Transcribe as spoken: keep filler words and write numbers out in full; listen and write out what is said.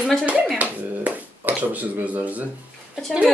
Açabilir miyim? Ee, açabilirsiniz gözlerinizi. Açamıyorum.